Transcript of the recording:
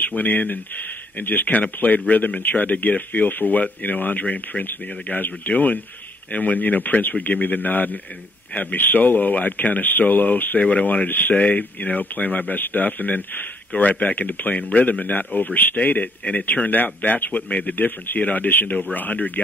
Went in and just kind of played rhythm and tried to get a feel for what, you know, Andre and Prince and the other guys were doing. And when, you know, Prince would give me the nod and have me solo, I'd kind of solo, say what I wanted to say, you know, play my best stuff, and then go right back into playing rhythm and not overstate it. And it turned out that's what made the difference. He had auditioned over 100